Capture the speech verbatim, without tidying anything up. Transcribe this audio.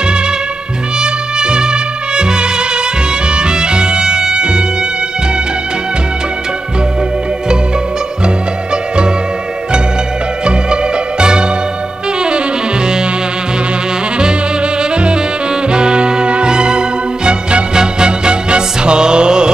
(no speech)